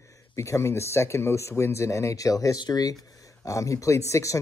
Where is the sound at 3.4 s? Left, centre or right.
Left.